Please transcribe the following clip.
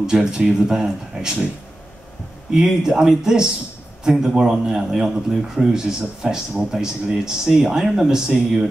Longevity of the band, actually. I mean, this thing that we're on now, the On the Blue Cruise, is a festival basically at sea. I remember seeing you at